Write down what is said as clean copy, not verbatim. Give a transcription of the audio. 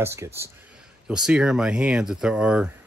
Gaskets. You'll see here in my hand that there are